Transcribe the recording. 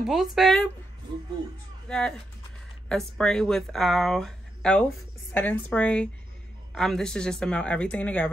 Boots, babe? What boots? That a spray with our e.l.f. setting spray. This is just to melt everything together.